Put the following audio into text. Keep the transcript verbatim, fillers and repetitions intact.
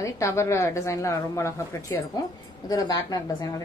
மாதிரி டவர் டிசைன்ல ரொம்ப அழகாக ப்ரெட்டியாக இருக்கும். இதோட back neck design.